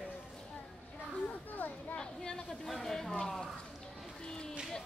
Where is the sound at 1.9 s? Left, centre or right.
Centre.